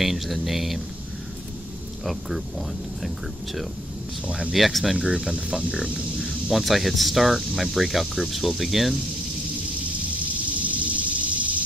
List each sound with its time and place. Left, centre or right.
0.0 s speech: centre
2.0 s speech: centre
4.3 s speech: centre
4.6 s speech: centre
4.9 s speech: centre
10.6 s a sound: right